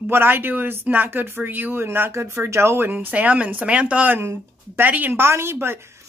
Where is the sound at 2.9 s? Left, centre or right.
Right.